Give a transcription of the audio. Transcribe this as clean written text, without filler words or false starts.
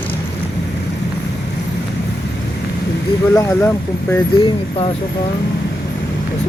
Hindi ko lang alam kung pwedeng ipasok ang